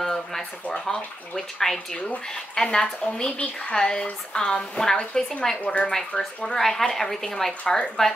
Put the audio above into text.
Of my Sephora haul, which I do, and that's only because when I was placing my order, my first order, I had everything in my cart, but